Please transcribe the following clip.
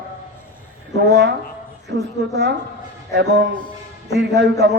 দোয়া, সুস্থতা এবং দীর্ঘায়ু কামনা।